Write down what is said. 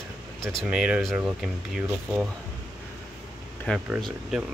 The tomatoes are looking beautiful. Peppers are doing